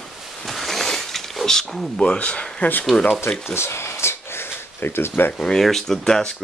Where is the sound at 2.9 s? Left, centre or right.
Left.